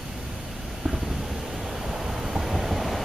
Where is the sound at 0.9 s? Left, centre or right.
Centre.